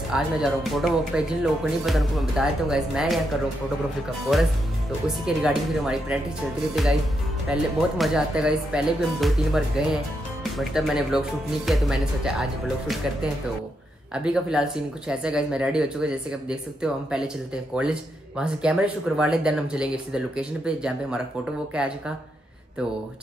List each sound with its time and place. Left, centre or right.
0.1 s speech: centre
4.3 s speech: centre